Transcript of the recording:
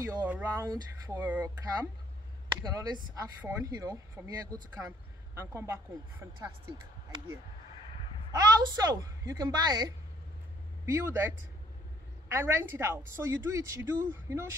You're around for camp, you can always have fun, you know, from here, go to camp and come back home. Fantastic idea. Also, you can buy it, build it, and rent it out. So you do it, you do, you know,